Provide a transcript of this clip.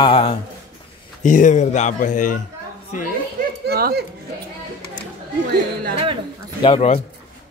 Y de verdad, pues. Sí. Ya lo probé.